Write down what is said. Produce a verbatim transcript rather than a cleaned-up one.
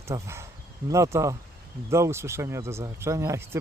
No to do usłyszenia, do zobaczenia. I